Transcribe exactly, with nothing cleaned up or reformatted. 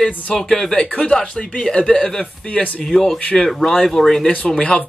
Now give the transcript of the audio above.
To talk over, it could actually be a bit of a fierce Yorkshire rivalry in this one. We have